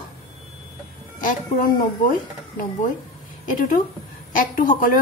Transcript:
1 পূৰণ 90 90। এইটোতো একটো সকলোৰে।